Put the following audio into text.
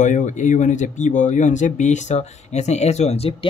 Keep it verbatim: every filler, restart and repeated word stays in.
भयो, यो भनेको चाहिँ पी भयो, यो भनेको चाहिँ बेस छ, यहाँ चाहिँ एच हो भने चाहिँ।